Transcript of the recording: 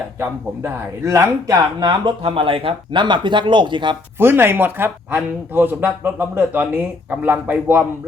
จำผมได้ หลังจากน้ำลดทำอะไรครับ น้ำหมักพิทักษ์โลกสิครับ ฟื้นใหม่หมดครับ พันโทสมรักรถล้ำเลือดตอนนี้กำลังไปวอร์ม